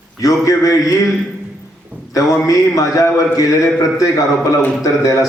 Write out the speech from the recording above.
योग्य वेळ येईल तेव्हा मी माझ्यावर केलेले प्रत्येक आरोपाला उत्तर द्यायला.